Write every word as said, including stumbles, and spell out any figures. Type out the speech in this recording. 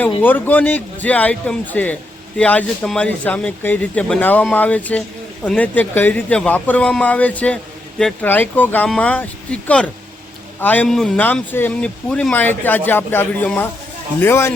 Organic જે item છે તે આજે તમારી સામે કઈ રીતે બનાવવામાં આવે છે અને તે કઈ રીતે વાપરવામાં આવે છે, તે ટ્રાઇકોગામા સ્ટીકર આ એમનું નામ છે. એમની પૂરી માહિતી આજે આપણે આ વિડીયોમાં લેવાની.